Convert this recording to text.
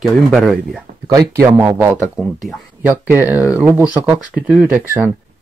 Ympäröiviä ja kaikkia maan valtakuntia. Ja luvussa 29.